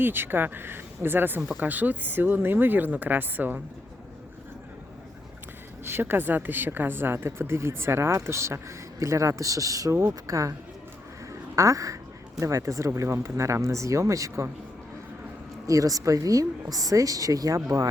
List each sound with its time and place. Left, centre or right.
0.0 s speech: right
5.8 s a woman's voice: right
11.3 s quack: right
12.4 s speech: right
15.6 s a woman's voice: right